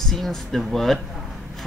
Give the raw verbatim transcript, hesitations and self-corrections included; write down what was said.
Using the word.